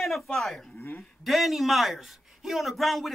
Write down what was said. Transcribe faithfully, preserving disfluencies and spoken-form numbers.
Fire. Mm-hmm. Danny Myers. He on the ground with